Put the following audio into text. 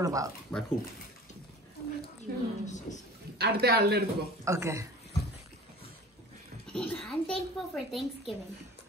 About? My poop. അടുത്ത ആളുടെ എടുത്തോ. Okay. I'm thankful for Thanksgiving.